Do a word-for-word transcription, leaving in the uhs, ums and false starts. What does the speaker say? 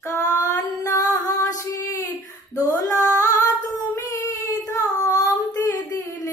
কান্না হাসির দোলা তুমি থামতে দিলে।